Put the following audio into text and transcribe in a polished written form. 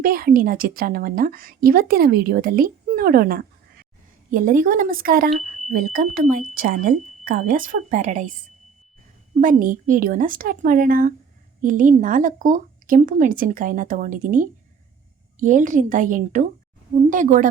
ಹಣ್ಣಿನ ಚಿತ್ರಾನ್ನವನ್ನು ಇವತ್ತಿನ ವಿಡಿಯೋದಲ್ಲಿ ನೋಡೋಣ. ಎಲ್ಲರಿಗೂ ನಮಸ್ಕಾರ. Welcome to my channel Kavya's Food Paradise. ಬನ್ನಿ, ವಿಡಿಯೋನ ಸ್ಟಾರ್ಟ್ ಮಾಡೋಣ. ಇಲ್ಲಿ 4 ಕೆಂಪು ಮೆಣಸಿನಕಾಯಿನ ತೊಗೊಂಡಿದ್ದೀನಿ. 7ರಿಂದ 8 ಉಂಡೆ ಗೋಡ.